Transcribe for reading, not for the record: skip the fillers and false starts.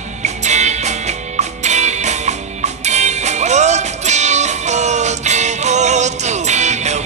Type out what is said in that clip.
Boto, boto, boto. É o